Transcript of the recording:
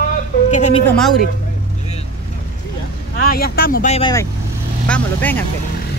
¿Qué se me hizo Mauri? Ah, ya estamos, bye, bye, bye. Vámonos, vénganse.